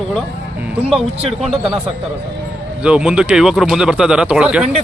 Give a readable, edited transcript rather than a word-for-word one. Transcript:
ತುಂಬಾ ಹುಚ್ಚಿಡ್ಕೊಂಡು ದನ ಸಾಕ್ತಾರೆ ಸರ್. ಇದು ಮುಂದಕ್ಕೆ ಯುವಕರು ಮುಂದೆ ಬರ್ತಾ ಇದ್ದಾರಾ ತಗೊಳಕ್ಕೆ? ಖಂಡಿತ.